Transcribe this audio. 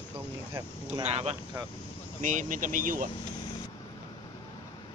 ตรงแถบ ทุ่งนาปะ ครับ มันจะไม่อยู่อ่ะ